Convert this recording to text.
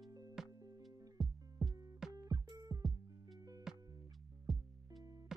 (no speech)